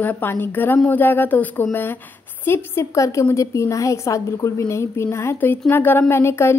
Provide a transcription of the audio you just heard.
है पानी गर्म हो जाएगा तो उसको मैं सिप सिप करके मुझे पीना है, एक साथ बिल्कुल भी नहीं पीना है। तो इतना गर्म मैंने कर।